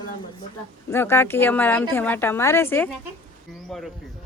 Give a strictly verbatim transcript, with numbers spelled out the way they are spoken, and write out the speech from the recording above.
જો કાકી અમારા આમથી માટા મારે છે.